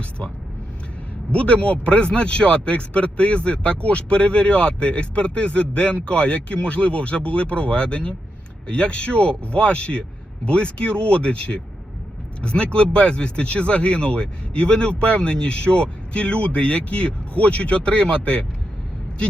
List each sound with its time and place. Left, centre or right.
1.3 s speech: left